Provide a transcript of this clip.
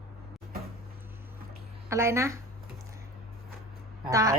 อะไรนะ ตา